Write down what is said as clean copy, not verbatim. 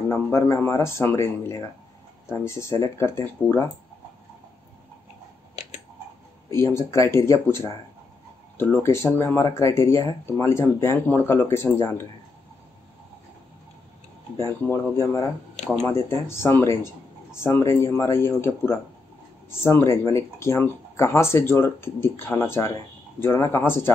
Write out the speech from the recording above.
Number में हमारा सम range मिलेगा। तो हम इसे सेलेक्ट करते हैं पूरा। ये हमसे क्राइटेरिया पूछ रहा है, तो लोकेशन में हमारा क्राइटेरिया है। तो मान लीजिए हम बैंक मोड़ का लोकेशन जान रहे हैं, बैंक मोड़ हो गया हमारा, कॉमा देते हैं, सम रेंज, सम रेंज हमारा ये हो गया पूरा। सम रेंज माने कि हम कहाँ से जोड़ दिखाना चाह रहे हैं, जोड़ना कहाँ से चाह।